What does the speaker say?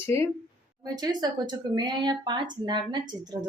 છે. તમે જોઈ શકો છો કે મેં અહીંયા પાંચ નાગના ચિત્ર.